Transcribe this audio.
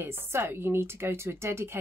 So you need to go to a dedicated